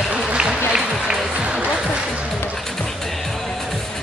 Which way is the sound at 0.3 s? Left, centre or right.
Right.